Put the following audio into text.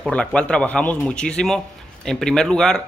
Por la cual trabajamos muchísimo. En primer lugar,